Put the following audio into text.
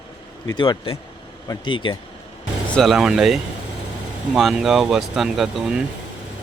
भीती वाटते, पण ठीक आहे. चला मंडळी, माणगाव बसस्थानकातून.